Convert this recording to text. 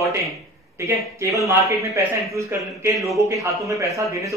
लौटे, ठीक है, केवल मार्केट में पैसा इन्फ्यूज करके लोगों के हाथों में पैसा देने से।